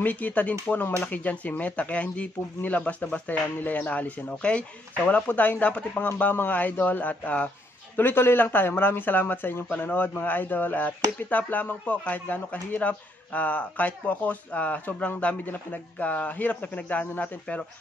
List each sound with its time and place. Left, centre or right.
0.0 s a man's voice: left